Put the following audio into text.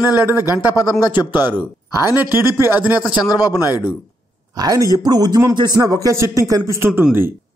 లేడని ఘంటాపథంగా చెప్తారు. ఆయనే టీడీపీ అధినేత చంద్రబాబు నాయుడు. ఆయన ఎప్పుడు ఉద్యమం చేసినా ఒకే సెట్టింగ్ కనిపిస్తుంటుంది.